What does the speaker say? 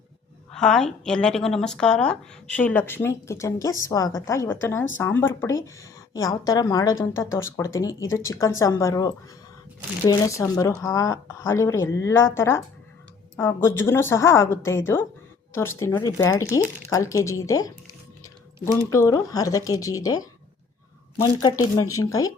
Hi, ಎಲ್ಲರಿಗೂ ನಮಸ್ಕಾರ. ಶ್ರೀ ಲಕ್ಷ್ಮೀ ಕಿಚನ್ಗೆ ಸ್ವಾಗತ. ಇವತ್ತು ನಾನು ಸಾಂಬಾರು ಪುಡಿ ಯಾವ ಥರ ಮಾಡೋದು ಅಂತ ತೋರಿಸ್ಕೊಡ್ತೀನಿ. ಇದು ಚಿಕನ್ ಸಾಂಬಾರು, ಬೇಳೆ ಸಾಂಬಾರು, ಹಾಲಿವರ್ ಎಲ್ಲ ಥರ ಗೊಜ್ಜಿಗೂ ಸಹ ಆಗುತ್ತೆ ಇದು. ತೋರಿಸ್ತೀನಿ ನೋಡಿ. ಬ್ಯಾಡಗಿ 1/4 ಕೆಜಿ ಇದೆ, ಗುಂಟೂರು ಅರ್ಧ ಕೆಜಿ ಇದೆ, ಮಣ್ಣು ಕಟ್ಟಿದ ಮೆಣಸಿನ್ಕಾಯಿ.